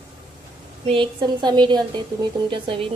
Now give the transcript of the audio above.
मी 1 चमचा मीठ घालते, तुम्ही तुमच्या चवीनुसार.